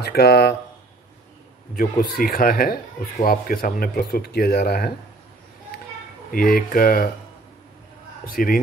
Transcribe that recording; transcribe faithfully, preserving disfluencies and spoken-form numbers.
आज का जो कुछ सीखा है उसको आपके सामने प्रस्तुत किया जा रहा है। ये एक सीरीज।